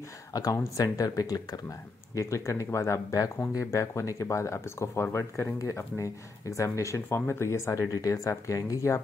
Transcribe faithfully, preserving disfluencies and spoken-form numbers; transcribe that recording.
Account centre पे click करना है। ये क्लिक करने के बाद आप बैक होंगे। बैक होने के बाद आप इसको फॉरवर्ड करेंगे अपने एग्जामिनेशन फॉर्म में, तो ये सारे डिटेल्स आपकी आएंगी कि आप।